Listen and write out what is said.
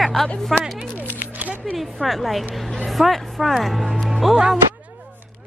Up front, tippity front, like front, front. Oh, I want.